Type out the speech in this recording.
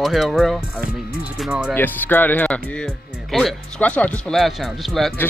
All Hell Real. I make music and all that. Yeah, subscribe to him. Yeah. Oh yeah, subscribe to our Just for Laughs channel. Just for Laughs.